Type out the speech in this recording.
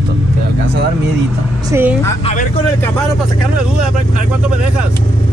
Que alcanza a dar miedito. Sí. A ver con el Camaro para sacarme de duda, a ver cuánto me dejas.